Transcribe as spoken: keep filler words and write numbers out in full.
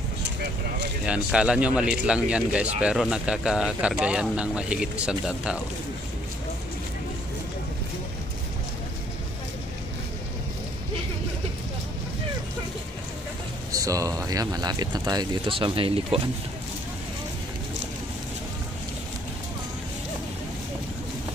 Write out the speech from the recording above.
Yan, kala nyo maliit lang yan guys, pero nakakakarga yan ng mahigit isang daang tao. So, ayan, malapit na tayo dito sa may likuan.